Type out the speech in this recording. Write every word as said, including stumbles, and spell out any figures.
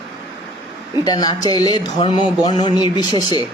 এটা না চাইলে ধর্ম বর্ণ নির্বিশেষে।